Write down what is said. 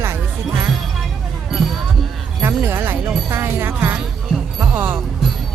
ไหลสิคะ น้ำเหนือไหลลงใต้นะคะ มาออก